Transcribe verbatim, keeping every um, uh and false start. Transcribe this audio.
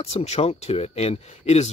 Some chunk to it, and it is.